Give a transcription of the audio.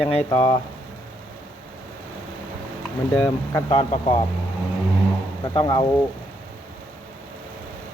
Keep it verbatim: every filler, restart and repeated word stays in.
ยังไงต่อ เหมือนเดิมขั้นตอนประกอบ ก็ต้องเอา